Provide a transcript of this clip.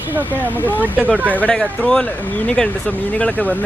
ഒക്കെ നമുക്ക് ഫുഡ് കൊടുക്കാം. ഇവിടെ എത്രയോ മീനുകളുണ്ട്. സോ മീനുകളൊക്കെ വന്ന്.